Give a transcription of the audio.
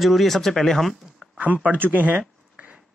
जरूरी है। सबसे पहले हम पढ़ चुके हैं।